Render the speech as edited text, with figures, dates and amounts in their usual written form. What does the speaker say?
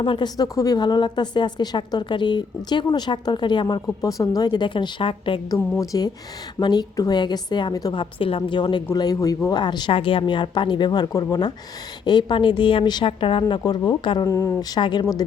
আমার কাছে তো খুবই ভালো লাগতাছে আজকে শাক তরকারি, যে কোনো শাক তরকারি আমার খুব পছন্দ হয়। যে দেখেন শাকটা একদম মজে মানে একটু হয়ে গেছে। আমি তো ভাবছিলাম যে অনেকগুলাই হইব, আর শাকে আমি আর পানি ব্যবহার করব না, এই পানি দিয়ে আমি শাকটা রান্না করব, কারণ শাকের মধ্যে।